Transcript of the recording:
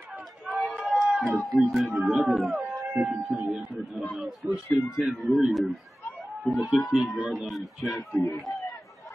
Number 3, Ben Weber, pushing Charlie Eckert out of bounds. 1st and 10 Warriors from the 15-yard line of Chatfield.